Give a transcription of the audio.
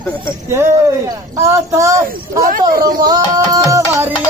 ஏய் ஆத்தா ஆத்தோரமா வாரியா.